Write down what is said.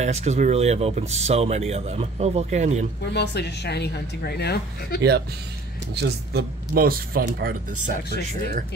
Because we really have opened so many of them. Oh, Volcanion. We're mostly just shiny hunting right now. Yep. Which is the most fun part of this set for sure.